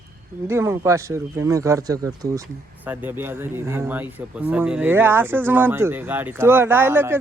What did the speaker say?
दे मग 500 रुपये, मी खर्च करतो उसने. सध्या बेजारी रे माई शपथ. सध्या लय मग हे बेजारी. तुला असंच म्हणतो. माहितीये गाडीचा हप्ता तो डायलॉग. आलाय.